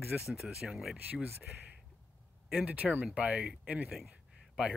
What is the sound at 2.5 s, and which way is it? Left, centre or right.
Speech, right.